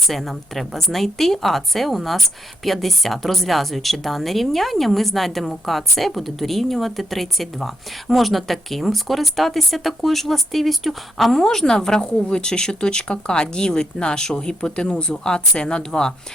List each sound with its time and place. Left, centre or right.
0.1 s a woman's voice: centre
12.0 s speech: left